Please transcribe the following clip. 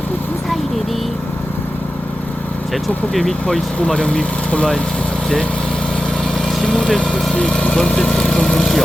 9412. 제초포개 미터 25마력 및 콜라인 침착제. 시무대 출시 두 번째 초기 전문기업.